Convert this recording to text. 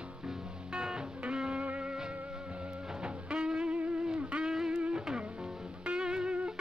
(no speech)